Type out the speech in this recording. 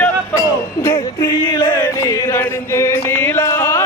நெற்றியிலே நீரணிஞ்சு நீலா.